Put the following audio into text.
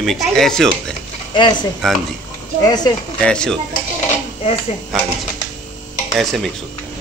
Mix ऐसे होते हैं। ऐसे। हाँ जी। ऐसे। ऐसे होते हैं। ऐसे। हाँ जी, ऐसे मिक्स होता है।